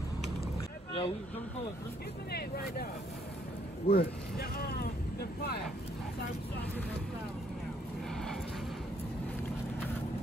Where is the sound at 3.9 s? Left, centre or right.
Left.